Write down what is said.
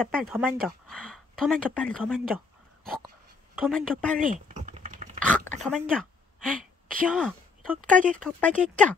빨리 더 만져. 더 만져, 빨리 더 만져. 더 만져, 빨리. 더 만져. 귀여워. 턱까지 더 빨리 했죠?